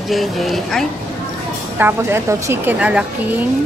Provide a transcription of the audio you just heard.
JJ. Ay, tapos ito, chicken ala king.